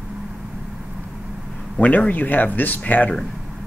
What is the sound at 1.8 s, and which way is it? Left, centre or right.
Speech, left.